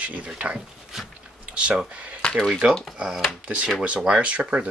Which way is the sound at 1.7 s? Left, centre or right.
Right.